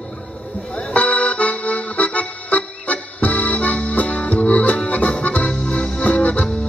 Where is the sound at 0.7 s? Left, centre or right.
Left.